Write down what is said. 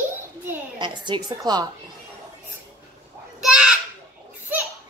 At 6 o'clock. That 6.